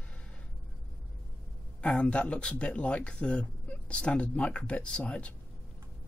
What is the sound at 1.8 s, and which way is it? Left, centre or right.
Speech, centre.